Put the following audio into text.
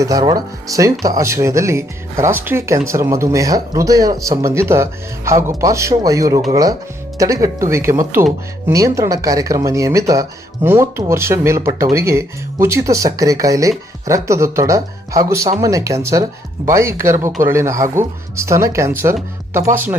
ಧಾರವಾಡ ಸಂಯುಕ್ತ ಆಶ್ರಯದಲ್ಲಿ ರಾಷ್ಟ್ರೀಯ ಕ್ಯಾನ್ಸರ್, ಮಧುಮೇಹ, ಹೃದಯ ಸಂಬಂಧಿತ ಹಾಗೂ ಪಾರ್ಶ್ವವಾಯು ರೋಗಗಳ ತಡೆಗಟ್ಟುವಿಕೆ ಮತ್ತು ನಿಯಂತ್ರಣ ಕಾರ್ಯಕ್ರಮ ನಿಯಮಿತ 30 ವರ್ಷ ಮೇಲ್ಪಟ್ಟವರಿಗೆ ಉಚಿತ ಸಕ್ಕರೆ ಕಾಯಿಲೆ, ರಕ್ತದೊತ್ತಡ ಹಾಗೂ ಸಾಮಾನ್ಯ ಕ್ಯಾನ್ಸರ್, ಬಾಯಿ, ಗರ್ಭಕೊರಳಿನ ಹಾಗೂ ಸ್ತನ ಕ್ಯಾನ್ಸರ್ ತಪಾಸಣಾ.